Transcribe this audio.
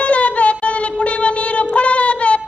ಕೊಡಲೇಬೇಕು, ಕುಡಿಯುವ ನೀರು ಕೊಡಲೇಬೇಕು.